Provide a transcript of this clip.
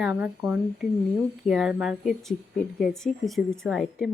আমরা continue care market Chickpet গেছি কিছু কিছু আইটেম।